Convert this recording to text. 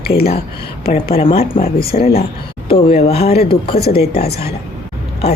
केला, पण परमात्मा विसरला, तो व्यवहार दुःखच देता झाला.